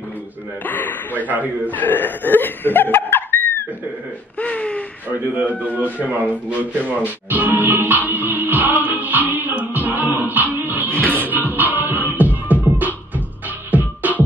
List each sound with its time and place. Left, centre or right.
0.7 s a man's voice: left
4.4 s a sound: left
5.2 s speech: right
7.0 s music: right